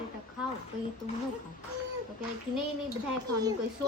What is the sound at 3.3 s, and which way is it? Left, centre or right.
Speech, centre.